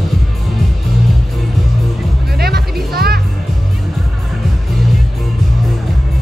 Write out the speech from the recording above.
Udah masih bisa.